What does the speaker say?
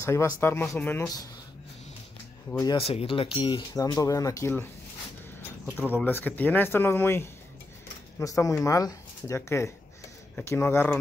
Ahí va a estar más o menos. Voy a seguirle aquí dando. Vean aquí el otro doblez que tiene. Esto no está muy mal, ya que aquí no agarra.